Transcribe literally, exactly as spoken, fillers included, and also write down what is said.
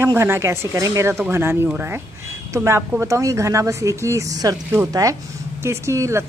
हम घना कैसे करें, मेरा तो घना नहीं हो रहा है। तो मैं आपको बताऊं, ये घना बस एक ही शर्त पे होता है कि इसकी लता।